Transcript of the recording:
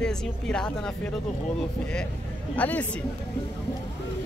CDzinho pirata na Feira do Rolo. É. Alice!